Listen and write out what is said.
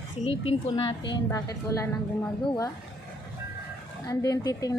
Silipin po natin bakit wala nang gumagawa. And then titingnan.